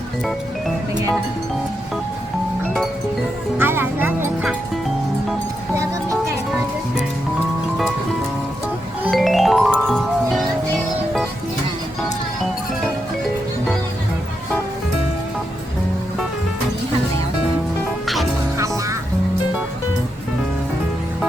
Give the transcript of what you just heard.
เป็นไงคะ อร่อยมากเลยค่ะ แล้วก็มีไก่ทอดด้วยค่ะ อันนี้หั่นแล้วใช่ไหม ใช่ค่ะละ